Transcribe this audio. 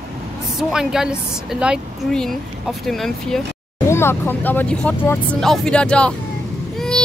So ein geiles Light Green auf dem M4. Roma kommt, aber die Hot Rods sind auch wieder da.